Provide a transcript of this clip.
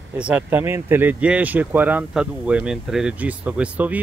Esattamente le 10:42 mentre registro questo video.